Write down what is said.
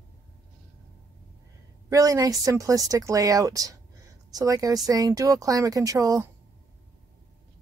Really nice simplistic layout. So like I was saying, dual climate control.